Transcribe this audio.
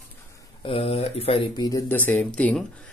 If I repeated the same thing.